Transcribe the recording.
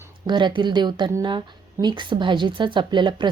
घरातील देवतांना मिक्स भाजीचाच आपल्याला.